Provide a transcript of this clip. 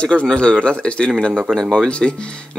Chicos, no es de verdad, estoy iluminando con el móvil, sí.